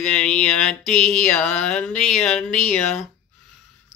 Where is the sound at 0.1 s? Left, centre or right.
Centre.